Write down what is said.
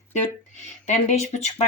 4, ben 5,5.